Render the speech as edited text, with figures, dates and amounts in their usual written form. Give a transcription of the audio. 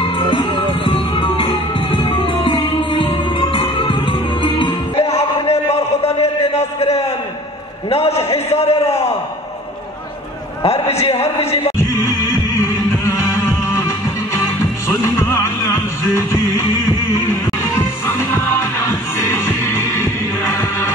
Lê Efrînê berxwedanê tê naskirin. Na ji Hîsarê re. Her bijî, her bijî. صنع العز.